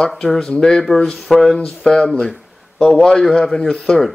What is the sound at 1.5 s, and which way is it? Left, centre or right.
Speech, centre.